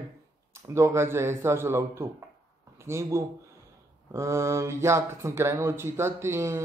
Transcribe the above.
događaje sažela u tu knjigu. Ja kad sam krenuo čitati,